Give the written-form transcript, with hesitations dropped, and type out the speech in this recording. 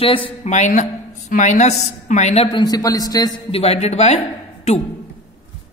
Stress minus minor principal stress divided by 2।